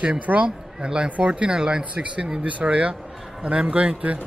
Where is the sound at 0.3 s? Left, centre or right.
Right.